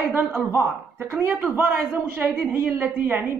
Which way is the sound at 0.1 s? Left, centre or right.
Right.